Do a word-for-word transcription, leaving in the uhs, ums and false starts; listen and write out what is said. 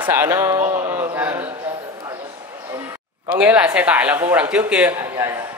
Sợ nó có nghĩa là xe tải là vô đằng trước kia.